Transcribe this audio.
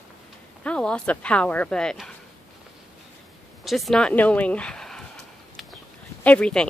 Not a loss of power, but just not knowing everything.